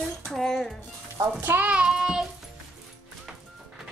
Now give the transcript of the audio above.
Okay.